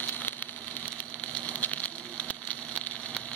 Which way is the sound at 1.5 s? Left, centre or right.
Left.